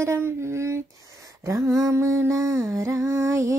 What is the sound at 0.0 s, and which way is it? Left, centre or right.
Female singing, right.